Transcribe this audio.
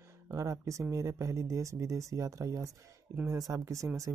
अगर आप किसी मेरे पहली देश विदेश यात्रा या इनमें से सब किसी में से।